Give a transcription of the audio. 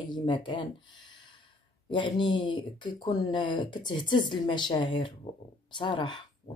مكان، يعني كيكون كتهتز المشاعر بصراحة.